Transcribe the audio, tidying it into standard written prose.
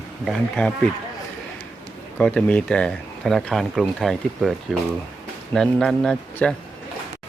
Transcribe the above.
ร้านค้าปิด ก็จะมีแต่ธนาคารกรุงไทยที่เปิดอยู่ นั้นๆนะจ๊ะ